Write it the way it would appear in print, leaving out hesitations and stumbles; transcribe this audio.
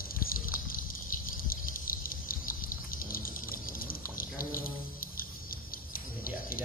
Jadi tidak.